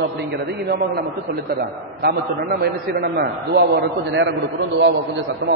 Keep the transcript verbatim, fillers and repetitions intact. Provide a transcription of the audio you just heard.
அப்படிங்கிறது இமாமர்கள் நமக்கு சொல்லித் தர்றாங்க. காமத் சொன்னா நம்ம என்ன செய்யறோம்? நம்ம துவா ஓதுறதுக்கு கொஞ்சம் நேரம் கொடுக்குறோம், துவாவை கொஞ்சம் சத்தமா.